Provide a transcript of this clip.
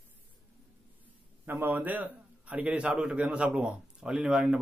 நம்ம வந்து அடிக்கடி சாப்பிட்டுக்கிட்டு இருக்கிறது என்ன சாப்பிடுவோம்? வலி நிவாரணி.